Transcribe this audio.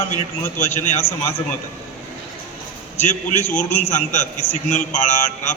Minute महत्त्वाचे नाही असं माझं मत आहे. जे पोलीस ओरडून सांगतात की सिग्नल पाळा, ट्रॅफिक.